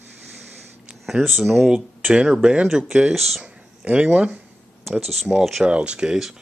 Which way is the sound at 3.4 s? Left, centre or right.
Right.